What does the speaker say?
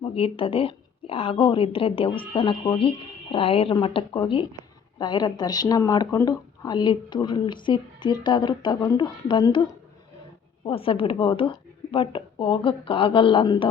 ಮುಗೀತದೆ. ಆಗೋರಿದ್ದರೆ ದೇವಸ್ಥಾನಕ್ಕೆ ಹೋಗಿ, ರಾಯರ ಮಠಕ್ಕೋಗಿ ರಾಯರ ದರ್ಶನ ಮಾಡಿಕೊಂಡು ಅಲ್ಲಿ ತುಳಸಿ ತೀರ್ಥ ಆದರೂ ತಗೊಂಡು ಬಂದು ಉಪವಾಸ ಬಿಡ್ಬೋದು. ಬಟ್ ಹೋಗೋಕ್ಕಾಗಲ್ಲ.